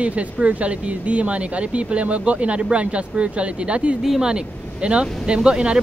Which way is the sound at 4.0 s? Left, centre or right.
Centre.